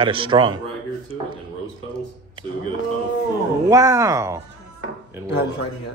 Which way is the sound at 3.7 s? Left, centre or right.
Centre.